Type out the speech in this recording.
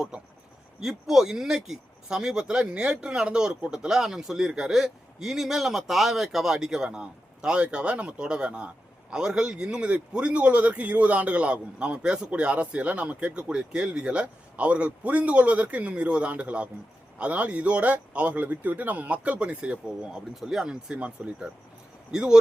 கூட்டம். இப்போ இன்னைக்கு சமீபத்தில் நேற்று நடந்த ஒரு கூட்டத்தில் அண்ணன் சொல்லியிருக்காரு, இனிமேல் நம்ம தவெகவை அடிக்க வேணாம், தவெகவை நம்ம தொட வேணாம், அவர்கள் இன்னும் இதை புரிந்து கொள்வதற்கு 20 ஆண்டுகள் ஆகும். நம்ம பேசக்கூடிய அரசியலை, நம்ம கேட்கக்கூடிய கேள்விகளை அவர்கள் புரிந்து கொள்வதற்கு இன்னும் 20 ஆண்டுகள் ஆகும். அதனால் இதோட அவர்களை விட்டு விட்டு நம்ம மக்கள் பணி செய்ய போவோம் அப்படின்னு சொல்லி அண்ணன் சீமான் சொல்லிட்டார். இது ஒரு